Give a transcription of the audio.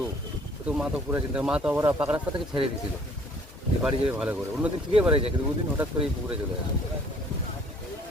তো মা তো পুরো চিন্তা, মা তো আবার পাকা রাস্তা থেকে ছেড়ে দিয়েছিল যে বাড়ি যাবে ভালো করে। অন্যদিন ঠিকই বাড়ি যায়, কিন্তু ওদিন হঠাৎ করে এই পুকুরে চলে আসে।